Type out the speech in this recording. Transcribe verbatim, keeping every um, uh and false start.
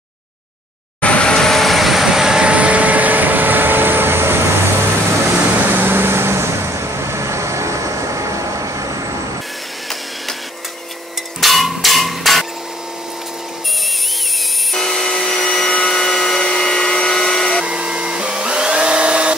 (no speech)